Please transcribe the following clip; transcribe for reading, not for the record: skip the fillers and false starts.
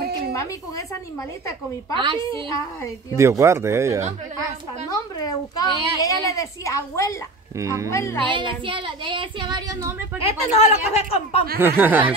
Porque mi mami con esa animalita, con mi papi. Ay, sí. Ay, Dios. Dios guarde ella. Hasta nombre le buscaba y ella le decía abuela. Abuela. Ella decía varios nombres porque este no se lo coge con pan.